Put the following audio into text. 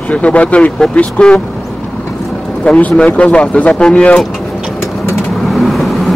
Všechno budete mít v popisku. Doufám, že jsem na někoho z vás nezapomněl.